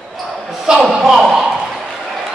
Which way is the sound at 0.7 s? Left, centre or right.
Centre.